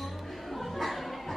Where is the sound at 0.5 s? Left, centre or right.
Centre.